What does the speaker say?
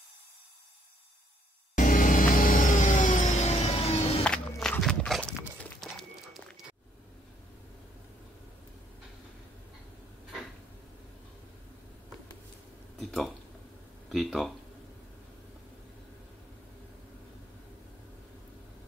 Tito. Tito.